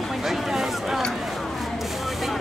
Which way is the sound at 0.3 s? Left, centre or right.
Centre.